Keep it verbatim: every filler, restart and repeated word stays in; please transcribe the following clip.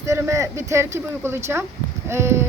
Domateslerime bir terkip uygulayacağım. Ee,